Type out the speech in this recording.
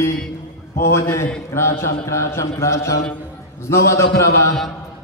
V pohode, kráčam, kráčam, kráčam. Znova doprava.